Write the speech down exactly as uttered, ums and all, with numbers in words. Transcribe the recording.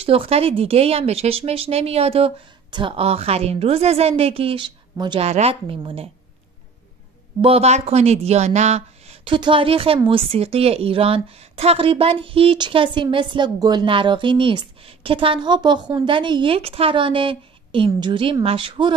دختر دیگه هم به چشمش نمیاد و تا آخرین روز زندگیش مجرد می‌مونه. باور کنید یا نه، تو تاریخ موسیقی ایران تقریبا هیچ کسی مثل گل نراقی نیست که تنها با خوندن یک ترانه اینجوری مشهور.